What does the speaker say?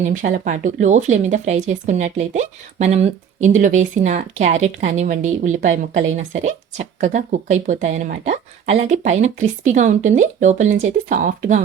నిమిషాల పాటు లో ఫ్లేమ్ మీద ఫ్రై చేసుకున్నట్లయితే మనం ఇందులో వేసిన క్యారెట్ కానివ్వండి, ఉల్లిపాయ ముక్కలైనా సరే చక్కగా కుక్ అయిపోతాయి అన్నమాట. అలాగే పైన క్రిస్పీగా ఉంటుంది, లోపల నుంచి అయితే సాఫ్ట్గా.